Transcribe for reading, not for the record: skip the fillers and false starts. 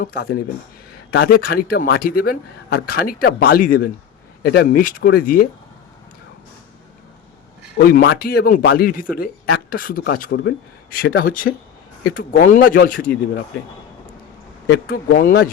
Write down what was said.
তাতে নেবেন, তাতে খানিকটা মাটি দেবেন আর খানিকটা বালি দেবেন। এটা মিক্সড করে দিয়ে ওই মাটি এবং বালির ভিতরে একটা শুধু কাজ করবেন, সেটা হচ্ছে একটু গঙ্গা জল ছিটিয়ে দেবেন আপনি, একটু গঙ্গা।